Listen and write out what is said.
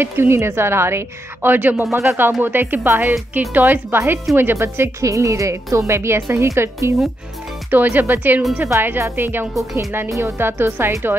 क्यों नहीं नज़र आ रहे। और जब मम्मा का काम होता है कि बाहर के टॉयज़ बाहर क्यों हैं जब बच्चे खेल नहीं रहे, तो मैं भी ऐसा ही करती हूँ। तो जब बच्चे रूम से बाहर जाते हैं या उनको खेलना नहीं होता तो सारे टॉयज़।